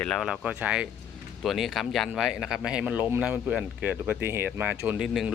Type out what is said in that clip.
ร็จแล้วเราก็ใช้ตัวนี้ค้ำยันไว้นะครับ ไม่ให้มันล้มนะเพื่อนๆเกิดอุบัติเหตุมาชนนิดนึง